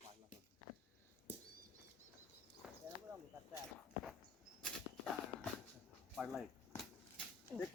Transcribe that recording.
पडला एक.